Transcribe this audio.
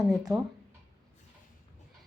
येतो.